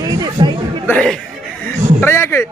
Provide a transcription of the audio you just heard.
Try ആക്ക്.